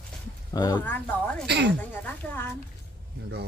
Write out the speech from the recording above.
Còn anh bỏ này nè, tại nhà đất đó anh.